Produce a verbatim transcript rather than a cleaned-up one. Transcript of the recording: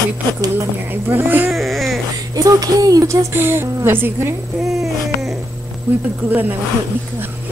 We put glue on your eyebrow. It's okay, you just do it. Let me see. We put glue and then we put makeup.